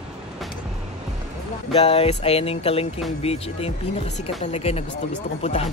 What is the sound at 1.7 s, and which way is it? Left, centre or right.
Speech, centre.